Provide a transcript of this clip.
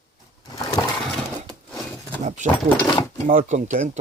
Na przekór malkontentom.